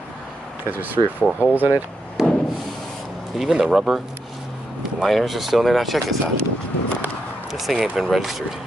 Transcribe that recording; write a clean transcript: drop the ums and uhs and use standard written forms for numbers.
because there's 3 or 4 holes in it. Even the rubber liners are still in there. Now check this out. This thing ain't been registered.